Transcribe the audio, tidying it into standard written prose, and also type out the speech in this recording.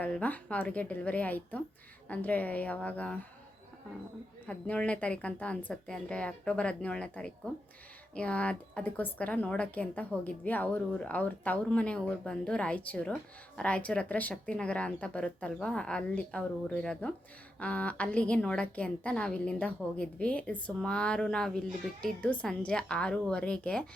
ಅಲ್ವಾ, ಅವರಿಗೆ ಡೆಲಿವರಿ ಆಯಿತು. ಅಂದರೆ ಯಾವಾಗ, 17ನೇ ತಾರೀಕು ಅಂತ ಅನಿಸುತ್ತೆ, ಅಂದರೆ ಅಕ್ಟೋಬರ್ 17ನೇ ತಾರೀಕು. ಅದಕ್ಕೋಸ್ಕರ ನೋಡೋಕ್ಕೆ ಅಂತ ಹೋಗಿದ್ವಿ. ಅವ್ರ ಊರು, ಅವ್ರ ತವ್ರ ಮನೆ ಊರು ಬಂದು ರಾಯಚೂರು. ರಾಯಚೂರು ಹತ್ರ ಶಕ್ತಿನಗರ ಅಂತ ಬರುತ್ತಲ್ವ, ಅಲ್ಲಿ ಅವ್ರ ಊರು ಇರೋದು. ಅಲ್ಲಿಗೆ ನೋಡೋಕ್ಕೆ ಅಂತ ನಾವು ಇಲ್ಲಿಂದ ಹೋಗಿದ್ವಿ. ಸುಮಾರು ನಾವು ಇಲ್ಲಿ ಬಿಟ್ಟಿದ್ದು ಸಂಜೆ 6:30ಗೆ.